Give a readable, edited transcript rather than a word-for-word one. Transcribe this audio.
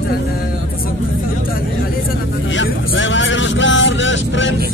Ja, wij maken ons klaar, de sprint.